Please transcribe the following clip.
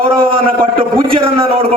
ಗೌರವವನ್ನು ಕೊಟ್ಟು ಪೂಜ್ಯರನ್ನ ನೋಡ್ಕೊಂಡು.